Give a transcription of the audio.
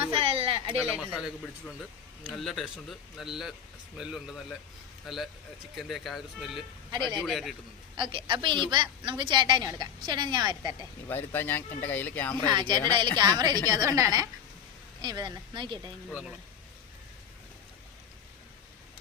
മസാല എല്ലാം അടിപൊളിയായിട്ടുണ്ട്. നല്ല മസാലയൊക്കെ പിടിച്ചിട്ടുണ്ട്. നല്ല ടേസ്റ്റ് ഉണ്ട്, നല്ല സ്മെല്ലുണ്ട്, നല്ല നല്ല ചിക്കന്റെ ഒക്കെ ആ ഒരു സ്മെല്ല് അടിപൊളിയായിട്ട് കിട്ടുന്നുണ്ട്. ഓക്കെ, അപ്പൊ ഇനിയിപ്പോ നമുക്ക് ചേട്ടാനെ കൊടുക്കാം. ചേട്ടൻ ഞാൻ വരുത്തട്ടെ? വരുത്താൻ ഞാൻ എന്റെ കയ്യിൽ ക്യാമറ. ചേട്ടന്റെ കയ്യിൽ ക്യാമറ ഇരിക്കും, അതുകൊണ്ടാണ്. ഇനിയിപ്പോ തന്നെ നോക്കിട്ടെ എങ്ങനെ. കൊള്ളാം, കൊള്ളാം.